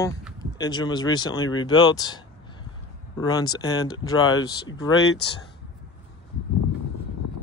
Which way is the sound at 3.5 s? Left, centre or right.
Centre.